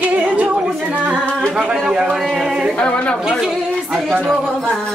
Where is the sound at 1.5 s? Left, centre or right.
Centre.